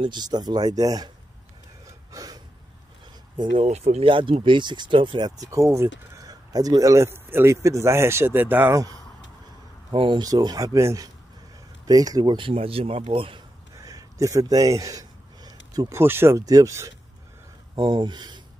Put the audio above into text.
Stuff like that. You know, for me, I do basic stuff after COVID. I had to go to LA Fitness. I had shut that down. So I've been basically working my gym. I bought different things to push-ups, dips.